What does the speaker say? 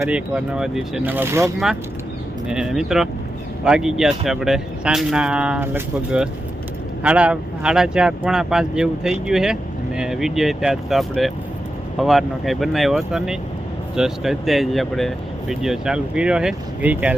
ફરી એકવાર નવા દિવસે નવા બ્લોગમાં. ને મિત્રો, વાગી ગયા છે આપણે સાંજના લગભગ 4:30, 4:45 જેવું થઈ ગયું છે. અને વિડીયો ત્યાં તો આપણે સવારનો કંઈ બનાવ્યો હતો નહીં, જસ્ટ અત્યારે જ આપણે વિડીયો ચાલુ કર્યો છે. ગઈકાલે.